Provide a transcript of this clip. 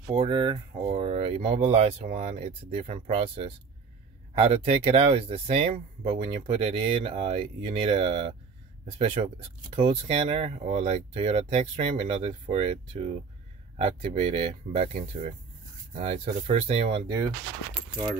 Porter or immobilizer one, it's a different process. How to take it out is the same, but when you put it in, you need a special code scanner or like Toyota Techstream in order for it to activate it back into it. All right, so the first thing you want to do, you want to